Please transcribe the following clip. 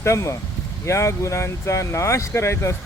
तम ह्या गुणांचा नाश करायचा असतो.